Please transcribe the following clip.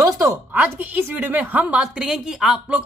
दोस्तों आज की इस वीडियो में हम बात करेंगे कि आप लोग